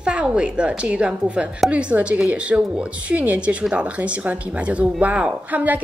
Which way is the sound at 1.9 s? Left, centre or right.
Right.